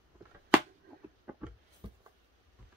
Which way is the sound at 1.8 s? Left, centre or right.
Right.